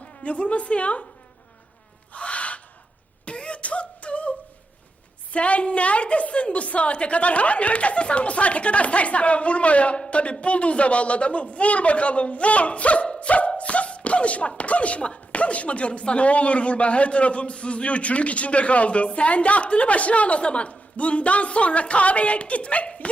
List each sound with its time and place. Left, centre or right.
0.0 s a woman's voice: left
2.1 s owl: left
3.2 s beatboxing: left
5.3 s speech: left
13.6 s beatboxing: left
14.6 s speech: left